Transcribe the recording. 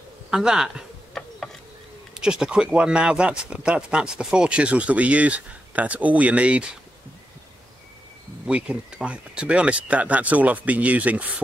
And that, just a quick one now, that's the four chisels that we use. That's all you need. We can, to be honest, that's all I've been using.